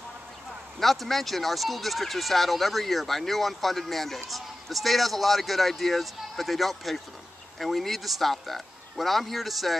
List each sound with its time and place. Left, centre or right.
0.7 s speech: centre